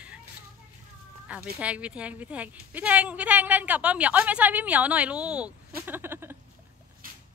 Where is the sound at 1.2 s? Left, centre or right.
Centre.